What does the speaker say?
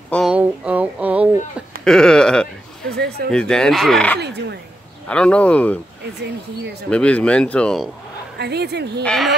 Oh, oh, oh. He's dancing. What's he doing? I don't know. It's in heat or something. Maybe it's mental. I think it's in heat. I know.